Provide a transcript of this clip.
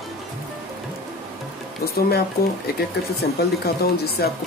दोस्तों मैं आपको एक एक करके सैंपल दिखाता हूँ जिससे आपको